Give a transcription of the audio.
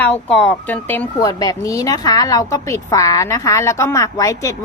เรากรอกจนเต็มขวดแบบนี้นะคะ เราก็ปิดฝานะคะ แล้วก็หมักไว้ 7